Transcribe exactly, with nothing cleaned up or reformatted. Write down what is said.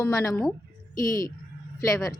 మనము ఈ ఫ్లేవర్.